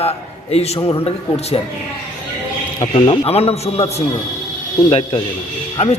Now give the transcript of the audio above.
এই সংগঠনটাকে করছি আর কি। আপনার নাম? আমার নাম সোমনাথ সিংহ। কোন দায়িত্ব আছেন আপনি? আমি।